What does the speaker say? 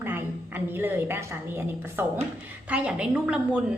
ในอันนี้เลยแป้งสาลีอเนกประสงค์ ถ้าอยากได้นุ่มละมุน